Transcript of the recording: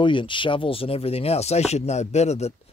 Brilliant shovels and everything else. They should know better that.